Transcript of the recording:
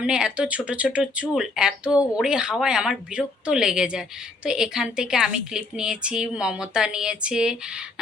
এত ছোট ছোট চুল, এত ওড়ে হাওয়ায় আমার বিরক্ত লেগে যায়। তো এখান থেকে আমি ক্লিপ নিয়েছি, মমতা নিয়েছে।